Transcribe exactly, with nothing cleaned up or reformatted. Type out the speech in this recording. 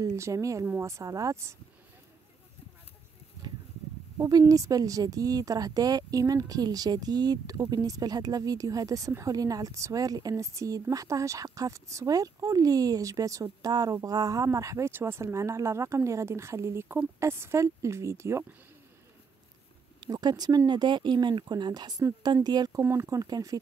لجميع المواصلات. وبالنسبة للجديد راه دائما كاين الجديد. وبالنسبة لهذا الفيديو هذا سمحوا لينا على التصوير لأن السيد ما حطاهاش حقها في التصوير، واللي عجباتو الدار وبغاها مرحبا يتواصل معنا على الرقم اللي غادي نخلي لكم أسفل الفيديو. وكنتمنى دائما نكون عند حسن الظن ديالكم ونكون كنفيد.